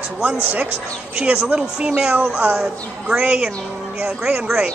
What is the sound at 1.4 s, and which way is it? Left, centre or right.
Speech, right.